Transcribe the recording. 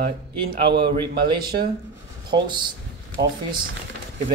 In our Malaysia Post Office, if